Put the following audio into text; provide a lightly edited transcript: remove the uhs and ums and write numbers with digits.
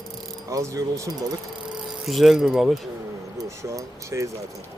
Az yorulsun balık. Güzel bir balık. Oo, dur, şu an şey zaten.